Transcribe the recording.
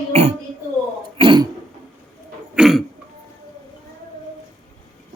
Dito.